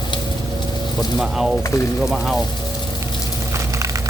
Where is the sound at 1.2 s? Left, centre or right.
Centre.